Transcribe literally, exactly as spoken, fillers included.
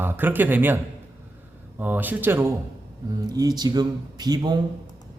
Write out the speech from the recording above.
아, 그렇게 되면 어, 실제로 음, 이 지금 비봉.